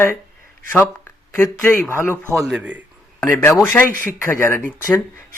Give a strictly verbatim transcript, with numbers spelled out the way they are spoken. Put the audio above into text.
সব ক্ষেত্রেই ভালো ফল দেবে। মানে ব্যবসায়িক শিক্ষা যারা নিচ্ছেন।